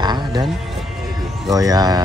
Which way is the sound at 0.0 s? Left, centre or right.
Centre.